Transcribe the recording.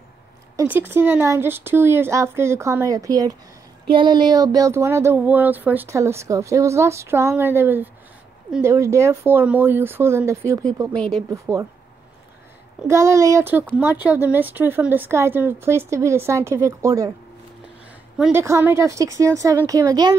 In 1609, just 2 years after the comet appeared, Galileo built one of the world's first telescopes. It was a lot stronger and it was therefore more useful than the few people made it before. Galileo took much of the mystery from the skies and replaced it with a scientific order. When the comet of 1607 came again,